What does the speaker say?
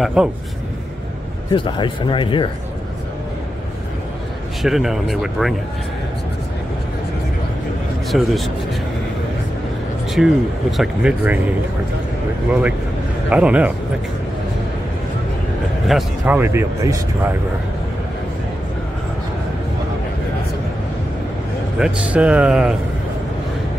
Oh, here's the hyphen right here. Should have known they would bring it. So there's two, looks like mid-range, well, like, I don't know. Like, it has to probably be a bass driver. That's